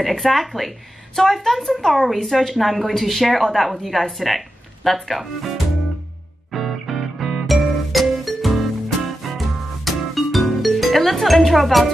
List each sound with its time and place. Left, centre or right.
0.1 s speech: centre
6.5 s music: centre